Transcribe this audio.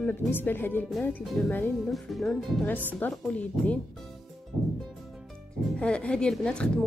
اما بالنسبة لهذه البنات ال bleu marine، اللون في اللون، غير الصدر واليدين. هذه البنات خدموا.